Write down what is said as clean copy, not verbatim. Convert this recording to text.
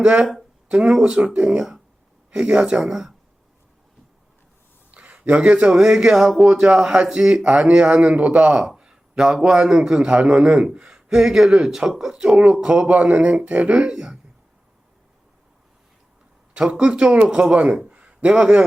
듣는 것으로 땡이야. 회개하지 않아. 여기서 회개하고자 하지 아니하는도다 라고 하는 그 단어는 회개를 적극적으로 거부하는 행태를 이야기해요. 적극적으로 거부하는. 내가 그냥